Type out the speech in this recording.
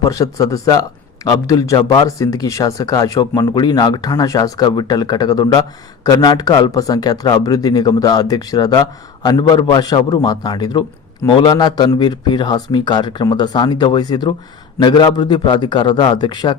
ಪರಿಷತ್ ಸದಸ್ಯ ಅಬ್ದುಲ್ ಜಬ್ಬಾರ್, ಸಿಂದಗಿ ಶಾಸಕ ಅಶೋಕ್ ಮನಗೂಳಿ, ನಾಗಠಾಣ ಶಾಸಕ ವಿಠಲ್ ಕಟಕದೊಂಡ, ಕರ್ನಾಟಕ ಅಲ್ಪಸಂಖ್ಯಾತರ ಅಭಿವೃದ್ಧಿ ನಿಗಮದ ಅಧ್ಯಕ್ಷರಾದ ಅನ್ವರ್ ಬಾಷಾ ಅವರು ಮಾತನಾಡಿದರು. ಮೌಲಾನಾ ತನ್ವೀರ್ ಪೀರ್ ಹಾಸ್ಮಿ ಕಾರ್ಯಕ್ರಮದ ಸಾನ್ನಿಧ್ಯ ವಹಿಸಿದರು. ನಗರಾಭಿವೃದ್ಧಿ ಪ್ರಾಧಿಕಾರದ ಅಧ್ಯಕ್ಷ.